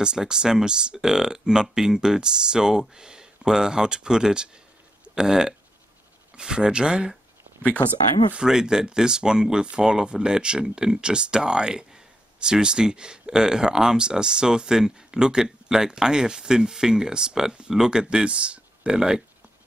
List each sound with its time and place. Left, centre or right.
0.0 s speech: centre
8.4 s speech: centre